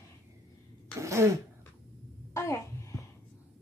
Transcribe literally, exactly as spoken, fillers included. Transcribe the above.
Okay.